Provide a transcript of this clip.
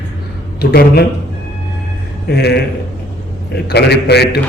തുടർന്ന് കളരിപ്പയറ്റും.